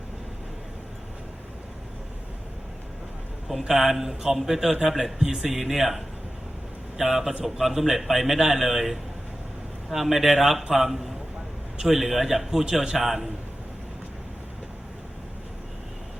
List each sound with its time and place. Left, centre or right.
3.7 s a man's voice: centre
10.8 s a man's voice: centre